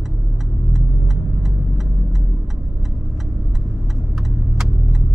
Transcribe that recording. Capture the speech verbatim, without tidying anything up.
(no speech)